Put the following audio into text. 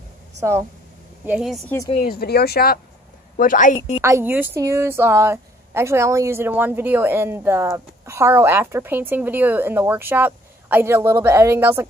So, yeah, he's gonna use Videoshop, which I used to use. Actually, I only used it in one video in the Haro after painting video in the workshop. I did a little bit of editing. That was like